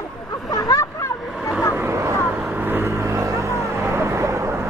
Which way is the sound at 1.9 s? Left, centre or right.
Right.